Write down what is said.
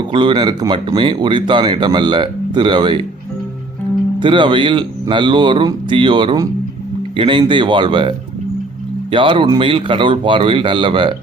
குழுவினருக்கு மட்டுமே உரித்தான இடமல்ல திரு அவை. திரு அவையில் நல்லோரும் தீயோரும் இணைந்தே வாழ்வர். யார் உண்மையில் கடவுள் பார்வையில் நல்லவர்?